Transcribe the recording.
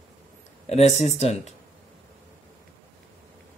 Resistant.